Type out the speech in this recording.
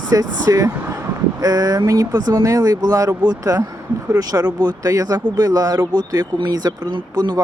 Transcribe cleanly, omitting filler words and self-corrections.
Місяць мені позвонили, і була робота, хороша робота. Я загубила роботу, яку мені запропонували.